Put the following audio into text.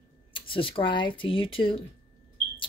Subscribe to YouTube.